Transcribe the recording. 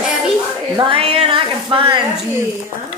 Lion, I can find you.